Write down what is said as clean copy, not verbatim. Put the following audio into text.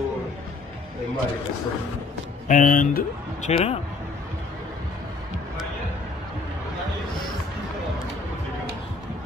And check it out.